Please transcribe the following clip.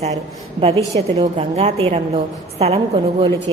భవిష్యత్తులో గంగా తీరంలో స్థలం కొనుగోలు.